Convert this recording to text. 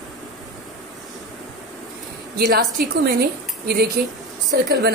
ये इलास्टिक को मैंने ये देखिए सर्कल बना।